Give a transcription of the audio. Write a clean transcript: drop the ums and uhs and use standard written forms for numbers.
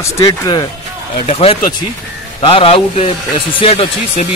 State ଡକାୟତ ଅଛି, ତାର ଆଉ ଗୋଟେ ଆସୋସିଏଟ୍ ଅଛି, ସେ ବି।